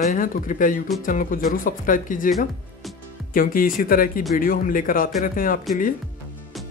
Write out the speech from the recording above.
नए हैं तो कृपया यूट्यूब चैनल को ज़रूर सब्सक्राइब कीजिएगा, क्योंकि इसी तरह की वीडियो हम लेकर आते रहते हैं आपके लिए।